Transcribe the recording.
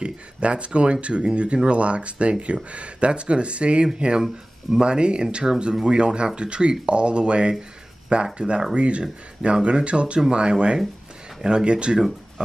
That's going to, and you can relax, thank you. That's going to save him money in terms of we don't have to treat all the way back to that region. Now I'm going to tilt you my way, and I'll get you to